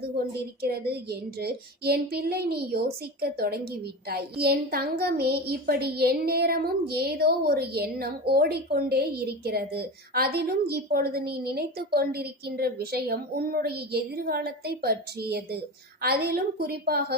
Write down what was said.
கொண்டிருக்கிறது என்று என் பிள்ளை நீ யோசிக்க தொடங்கிவிட்டாய். என் தங்கமே, இப்படி எந்நேரமும் ஏதோ ஒரு எண்ணம் ஓடிக்கொண்டே இருக்கிறது. அதிலும் இப்பொழுது நீ நினைத்து கொண்டிருக்கின்ற விஷயம் உன்னுடைய எதிர்காலத்தை பற்றியது. அதிலும் குறிப்பாக.